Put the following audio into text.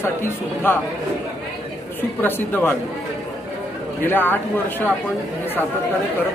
साठी सुद्धा सुप्रसिद्ध व्हावी. गेल्या 8 वर्ष आपण हे सातत्याने करत.